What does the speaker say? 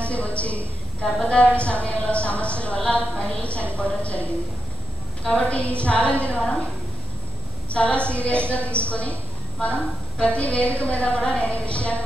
వచ్చి గర్భధారణ సమయంలో సమస్యల వల్ల మహిళలు చనిపోవడం జరిగింది. కాబట్టి ఈ ఛాలెంజ్ని మనం చాలా సీరియస్గా తీసుకొని మనం ప్రతి వేదిక మీద కూడా నేను ఈ విషయాన్ని.